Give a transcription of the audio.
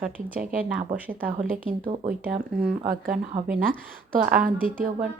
সঠিক জায়গায় না বসে তাহলে কিন্তু ওইটা অজ্ঞান হবে না। তো দ্বিতীয়বার।